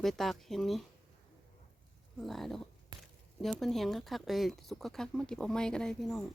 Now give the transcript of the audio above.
ไปตากแห้งนี่ หลายดอก เดี๋ยวเพิ่นแห้งคักๆเอ้ยสุกคักๆมาเก็บเอาไม้ก็ได้พี่น้อง